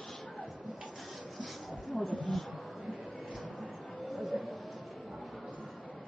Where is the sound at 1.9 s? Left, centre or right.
Left.